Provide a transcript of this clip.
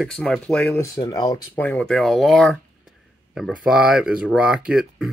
Six of my playlist, and I'll explain what they all are. Number 5 is Rocket.